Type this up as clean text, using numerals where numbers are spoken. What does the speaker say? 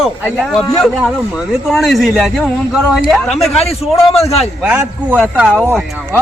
અલ્યા, અલ્યા, હાલો મને તો આણે છે લ્યા, જેમ ઓમ કરો અલ્યા. તમે ખાલી સોડો મને ખાલી. વાત કુ હતા આવો.